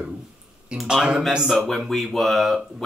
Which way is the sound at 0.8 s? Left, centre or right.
Centre.